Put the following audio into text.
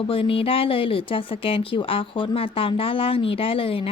เบอร์นี้ได้เลยหรือจะสแกน QR code มาตามด้านล่างนี้ได้เลยนะ